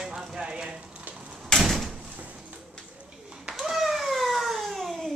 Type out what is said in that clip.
I'll go, yeah. Hi!